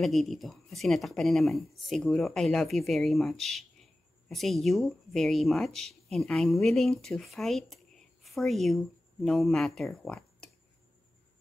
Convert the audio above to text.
Lagay dito. Kasi natakpan na naman. Siguro, I love you very much. Kasi you very much and I'm willing to fight for you no matter what.